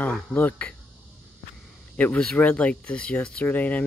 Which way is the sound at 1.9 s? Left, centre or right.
Left.